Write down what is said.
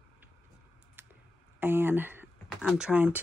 And I'm trying